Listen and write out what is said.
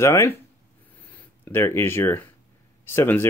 Design. There is your 70.